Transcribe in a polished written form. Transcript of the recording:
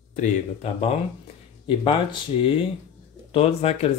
Trigo, tá bom? E bati todos aqueles